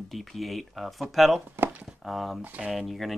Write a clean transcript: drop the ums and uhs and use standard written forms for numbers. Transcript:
DP8 foot pedal, and you're going to